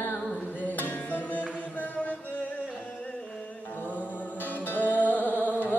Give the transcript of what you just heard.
Now and then. Every now and then. Oh.